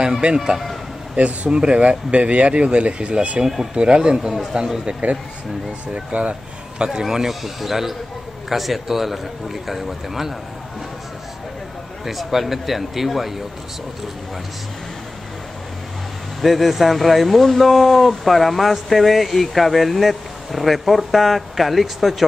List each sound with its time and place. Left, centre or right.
0.2 s speech: right
1.1 s speech: right
6.1 s speech: right
6.9 s a man's voice: centre
7.2 s a man's voice: centre
12.0 s speech: centre
16.3 s speech: centre